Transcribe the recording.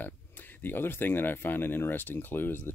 The other thing that I find an interesting clue is the